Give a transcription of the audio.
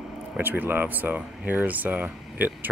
which we love. So here's it.